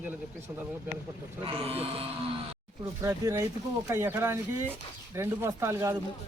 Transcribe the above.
చేయాలని చెప్పి సందర్భంగా బీఆర్ఎస్ పార్టీ పక్షాన డిమాండ్ చేస్తాం. ఇప్పుడు ప్రతి రైతుకు ఒక ఎకరానికి 2 బస్తాలు కాదు,